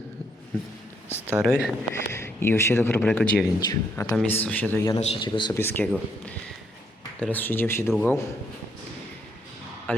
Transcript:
Starych i osiedle Chrobrego 9, a tam jest osiedle Jana III Sobieskiego. Teraz przejdziemy się drugą. Ale